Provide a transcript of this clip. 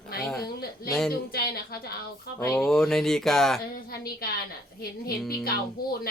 หมายถึงแรงจูงใจนะเขาจะเอาเข้าไป โอ้ในฎีกา เออชั้นฎีกาน่ะ เห็นพี่เก่าพูดนะ